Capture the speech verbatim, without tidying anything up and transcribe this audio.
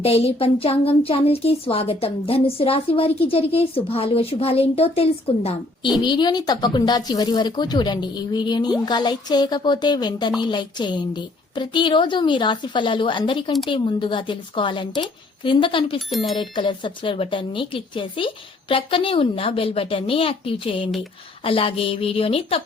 Daily పంచాంగం channel కి స్వాగతం. ధనుసు రాశి వారికి జరిగే శుభాలు అశుభాలేంటో తెలుసుకుందాం. ఈ వీడియోని తప్పకుండా చివరి వరకు చూడండి. ఈ వీడియోని ఇంకా లైక్ చేయకపోతే వెంటనే లైక్ చేయండి. ప్రతిరోజు మీ రాశి ఫలాలు అందరికంటే ముందుగా తెలుసుకోవాలంటే క్రింద కనిపిస్తున్న red colour subscribe button ని క్లిక్ చేసి ప్రక్కనే ఉన్న బెల్ బటన్ ని యాక్టివ్ చేయండి. అలాగే ఈ వీడియోని.